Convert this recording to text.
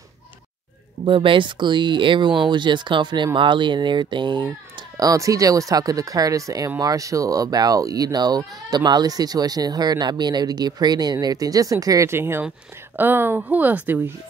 But basically, everyone was just comforting Molly and everything. TJ was talking to Curtis and Marshall about, you know, the Molly situation, her not being able to get pregnant and everything, just encouraging him. Who else did we?